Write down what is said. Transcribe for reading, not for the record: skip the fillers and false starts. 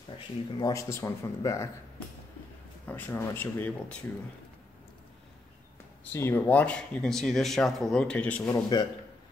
Actually, you can watch this one from the back. Not sure how much you'll be able to see, but watch, you can see this shaft will rotate just a little bit.